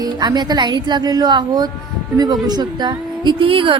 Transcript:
आम्ही आता लाईनीत लागलेलो आहोत. तुम्ही बघू शकता, इथेही.